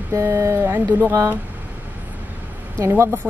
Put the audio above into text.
عنده لغة، يعني وظفوا.